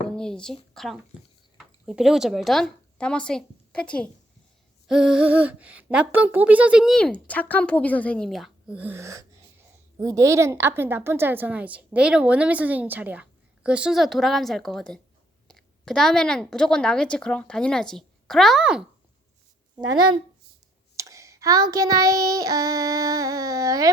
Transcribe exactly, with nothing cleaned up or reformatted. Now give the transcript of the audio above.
뭔 일이지? 크랑. 배우자 멜던 다마스 패티. 으, 나쁜 포비 선생님! 착한 포비 선생님이야. 으, 내일은 앞에 나쁜 차례 전화해야지. 내일은 원어민 선생님 차례야. 그 순서 돌아가면서 할 거거든. 그 다음에는 무조건 나겠지, 그럼. 당연하지. 그럼! 나는 How can I uh, help?